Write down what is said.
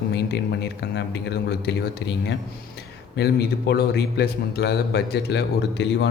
Maintain பண்ணியிருக்காங்க அப்படிங்கிறது உங்களுக்கு தெளிவாக தெரியுங்க. மேலும் இது போல் ரீப்ளேஸ்மெண்ட் இல்லாத பட்ஜெட்டில் ஒரு தெளிவான.